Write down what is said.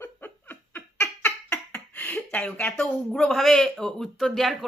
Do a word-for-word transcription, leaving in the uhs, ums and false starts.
যাই হোক, এত উগ্রভাবে উত্তর দেওয়ার।